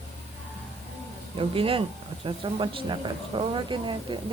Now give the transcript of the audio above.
여기는 어쩔 수 한번 지나가서 확인해야 돼.